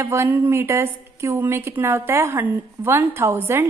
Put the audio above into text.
1 metre cube में कितना होता है? 1000।